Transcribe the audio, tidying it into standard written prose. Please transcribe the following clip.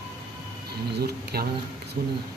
Mình rút kéo nó ra, rút nó ra.